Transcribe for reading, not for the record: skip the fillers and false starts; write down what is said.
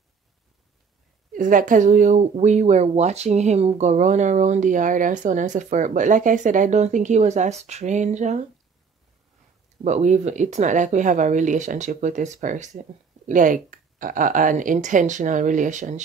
Is that because we were watching him go round and round the yard and so on and so forth. But like I said, I don't think he was a stranger. But it's not like we have a relationship with this person, like an intentional relationship.